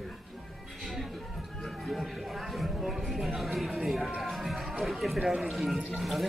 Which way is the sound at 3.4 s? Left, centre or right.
Centre.